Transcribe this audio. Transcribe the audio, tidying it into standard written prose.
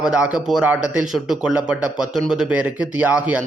போராட்டத்தில் சுட்டுக் கொல்லப்பட்ட 19 பேருக்கு தியாகி.